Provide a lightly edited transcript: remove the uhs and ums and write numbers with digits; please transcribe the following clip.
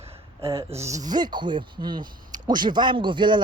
Zwykły. Używałem go wiele lat.